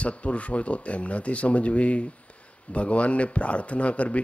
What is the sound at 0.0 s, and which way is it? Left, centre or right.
Speech, left.